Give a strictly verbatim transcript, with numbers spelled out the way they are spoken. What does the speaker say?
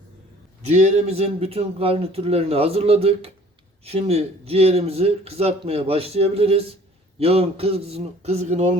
Ciğerimizin bütün garnitürlerini hazırladık. Şimdi ciğerimizi kızartmaya başlayabiliriz. Yağın kızgın, kızgın olması.